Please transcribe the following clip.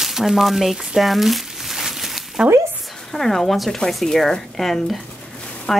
My mom makes them at least, I don't know, once or twice a year, and I